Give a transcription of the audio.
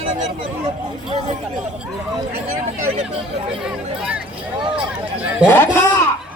కేక!